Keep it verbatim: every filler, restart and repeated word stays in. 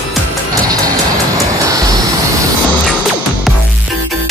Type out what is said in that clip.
(no speech)